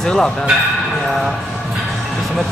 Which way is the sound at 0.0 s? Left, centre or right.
Centre.